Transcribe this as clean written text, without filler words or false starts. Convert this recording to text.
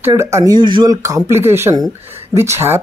Unusual complication which happened.